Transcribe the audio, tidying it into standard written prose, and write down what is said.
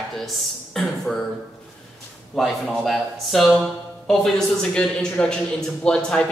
Practice for life and all that. So hopefully this was a good introduction into blood typing.